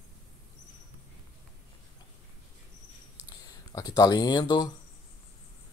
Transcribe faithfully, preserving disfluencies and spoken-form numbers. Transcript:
Aqui tá lindo.